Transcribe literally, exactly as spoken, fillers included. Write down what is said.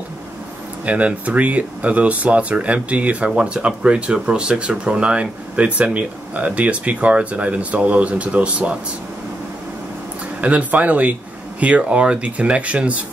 And then three of those slots are empty. If I wanted to upgrade to a Pro six or Pro nine, they'd send me uh, D S P cards and I'd install those into those slots. And then finally, here are the connections.